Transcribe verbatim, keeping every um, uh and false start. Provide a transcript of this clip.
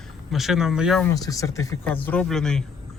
Машина в наявності, сертифікат зроблений.